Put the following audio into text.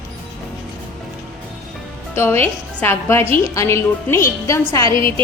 તો હવે શાકભાજી અને લોટને એકદમ સારી રીતે